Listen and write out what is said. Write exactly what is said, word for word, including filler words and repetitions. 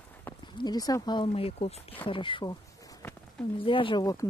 Рисовал Маяковский хорошо. Не зря же окна.